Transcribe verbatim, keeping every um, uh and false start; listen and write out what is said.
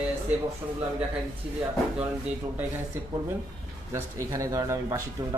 Save অপশনগুলো আমি দেখাই দিচ্ছি যে আপনি ধরেন যে টোনটা এখানে সেভ করবেন, জাস্ট এখানে ধরেন আমি বাঁশির টোনটা।